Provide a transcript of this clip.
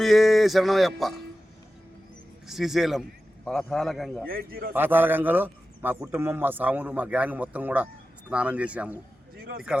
శరణమయ్యప్ప. శ్రీశైలం పాతాళగంగ. పాతాళగంగలో మా కుటుంబం, మా సాములు, మా గ్యాంగ్ మొత్తం కూడా స్నానం చేశాము. ఇక్కడ.